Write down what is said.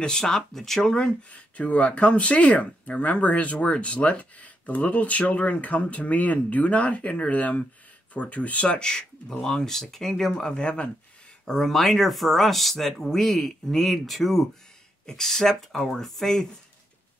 To stop the children to come see him. Remember his words, "Let the little children come to me and do not hinder them, for to such belongs the kingdom of heaven." A reminder for us that we need to accept our faith.